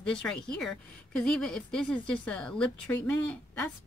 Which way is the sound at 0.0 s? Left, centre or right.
Centre.